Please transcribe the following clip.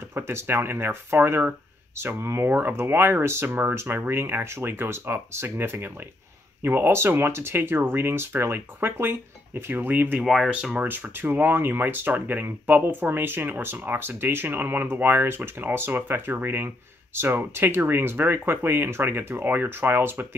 To put this down in there farther, so more of the wire is submerged, my reading actually goes up significantly. You will also want to take your readings fairly quickly. If you leave the wire submerged for too long, you might start getting bubble formation or some oxidation on one of the wires, which can also affect your reading. So take your readings very quickly and try to get through all your trials with the